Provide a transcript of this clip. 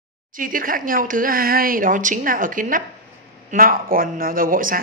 Chi tiết khác nhau thứ hai đó chính là ở cái nắp nọ của dầu gội xả.